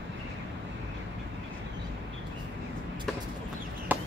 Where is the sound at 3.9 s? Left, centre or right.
Centre.